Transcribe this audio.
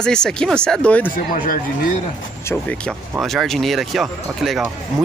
Fazer isso aqui, mas você é doido. Fazer uma jardineira. Deixa eu ver aqui, ó. Uma jardineira aqui, ó. Ó que legal.